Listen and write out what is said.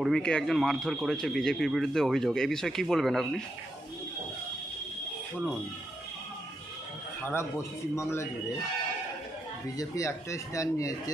কর্মীকে একজন মারধর করেছে, বিজেপির বিরুদ্ধে অভিযোগ, এ বিষয়ে কি বলবেন আপনি? শুনুন, সারা পশ্চিমবাংলা জুড়ে বিজেপি একটাই স্ট্যান্ড নিয়েছে।